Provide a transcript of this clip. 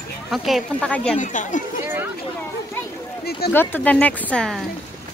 Okay, punta ka dyan. Go to the next.